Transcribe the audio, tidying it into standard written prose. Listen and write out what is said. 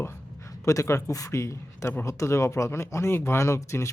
পরিত্যাগ করা কুফরি, তারপর হত্যাযোগ্য অপরাধ, মানে অনেক ভয়ানক জিনিস।